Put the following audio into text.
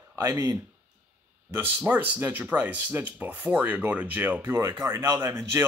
I mean, the smart snitch would probably snitch before you go to jail. People are like, all right, now that I'm in jail,